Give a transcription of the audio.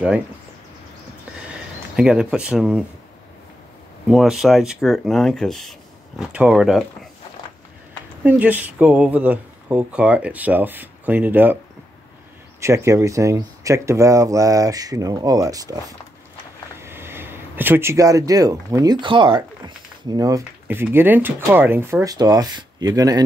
Right? I got to put some more side skirting on because I tore it up. And just go over the whole cart itself, clean it up, check everything, check the valve lash, you know, all that stuff. That's what you got to do. When you cart, you know, if you get into carting, first off, you're going to end